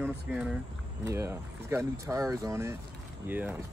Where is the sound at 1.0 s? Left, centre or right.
Centre.